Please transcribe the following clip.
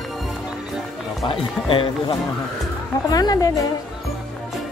Bapaknya, bilang. Mau kemana, Dede?